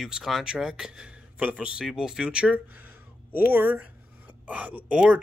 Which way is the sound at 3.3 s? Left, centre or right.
Right.